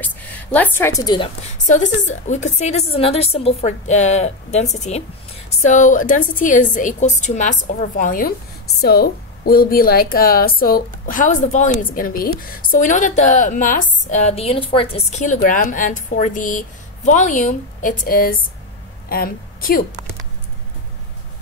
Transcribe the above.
Let's try to do them. So this is, we could say this is another symbol for density. So density is equals to mass over volume. So we'll be like, so how is the volume going to be? So we know that the mass, the unit for it is kilogram, and for the volume, it is m cube.